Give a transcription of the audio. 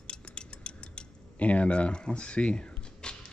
And let's see.